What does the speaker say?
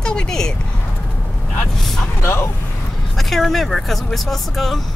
I thought we did. I don't know. I can't remember because we were supposed to go.